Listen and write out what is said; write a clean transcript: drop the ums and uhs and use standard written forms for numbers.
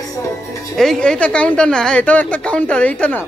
এইটা কাউন্টার না, হ্যাঁ এটাও একটা কাউন্টার, এইটা না।